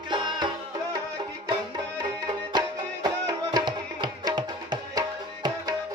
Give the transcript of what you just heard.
حقیقت لري د دغې جار وهي.